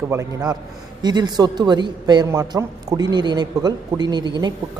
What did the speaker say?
வழங்கினார். இதில் சொத்து வரி, பெயர் மாற்றம், குடிநீர் இணைப்புகள், குடிநீர் இணைப்பு.